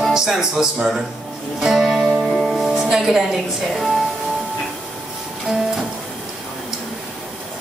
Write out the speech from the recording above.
Senseless murder. There's no good endings here.